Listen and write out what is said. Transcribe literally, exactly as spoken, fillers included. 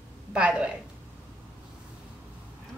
By the way.